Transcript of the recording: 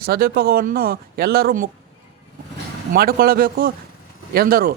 ಸದುಪಯೋಗವನ್ನು ಎಲ್ಲರೂ ಮಾಡಿಕೊಳ್ಳಬೇಕು ಎಂದರು.